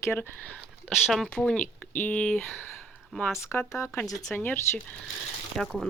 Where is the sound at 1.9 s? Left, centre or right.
Left.